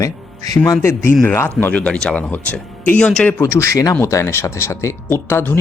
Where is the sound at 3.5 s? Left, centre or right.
Left.